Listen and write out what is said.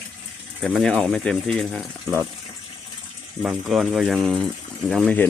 แต่มันยังออกไม่เต็มที่นะฮะหลอด บางก้อนก็ยังไม่เห็น